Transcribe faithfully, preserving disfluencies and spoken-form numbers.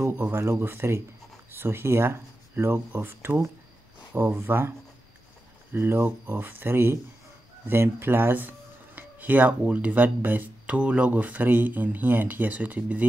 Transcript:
Over log of three. So here log of two over log of three, then plus here we'll divide by two log of three in here and here, so it will be.